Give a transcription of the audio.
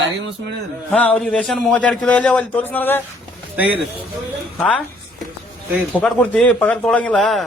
ಹಾ, ಅವ್ರಿಗೆ ration 32 kilo ಎಲ್ಲಿ ಅಲ್ಲಿ ತೋರಿಸ್ ನನಗ. ತೆಗೀರಿ. ಹಾ, ಪಗಾರ ಕೊಡ್ತಿ, ಪಗಾರ ತೊಳಂಗಿಲ್ಲ.